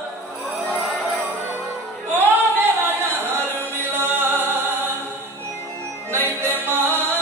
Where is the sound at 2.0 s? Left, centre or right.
Right.